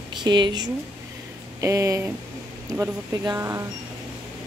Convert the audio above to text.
Queijo. Agora eu vou pegar.